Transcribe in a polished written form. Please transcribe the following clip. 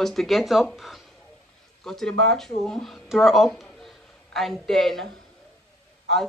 Was to get up, go to the bathroom, throw up, and then I'll